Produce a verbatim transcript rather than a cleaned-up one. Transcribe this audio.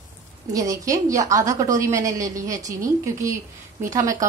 ये देखिए, ये आधा कटोरी मैंने ले ली है चीनी, क्योंकि मीठा मैं कम।